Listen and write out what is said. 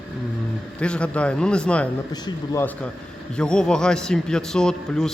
Теж гадаю, ну не знаю, напишіть, будь ласка, його вага 7500 плюс.